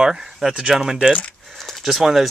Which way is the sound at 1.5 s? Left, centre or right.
Centre.